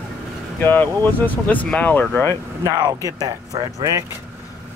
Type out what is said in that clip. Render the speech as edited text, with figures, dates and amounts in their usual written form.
Got, what was this one? This is Mallard, right? No, get back, Frederick.